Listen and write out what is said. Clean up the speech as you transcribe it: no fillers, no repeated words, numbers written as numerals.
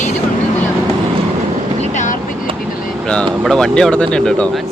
നമ്മുടെ വണ്ടി അവിടെ തന്നെ ഉണ്ട് കേട്ടോ.